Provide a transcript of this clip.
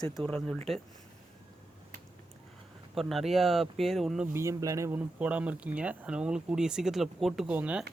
சேர்த்து விட்றேன்னு சொல்லிட்டு. அப்புறம் நிறையா பேர் ஒன்றும் பிஎம் பிளானே ஒன்றும் போடாமல் இருக்கீங்க. ஆனால் உங்களுக்கு கூடிய சீக்கிரத்தில் போட்டுக்கோங்க.